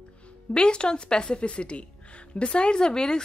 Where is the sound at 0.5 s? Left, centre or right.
Left.